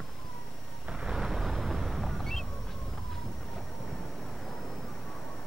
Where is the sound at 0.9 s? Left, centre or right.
Centre.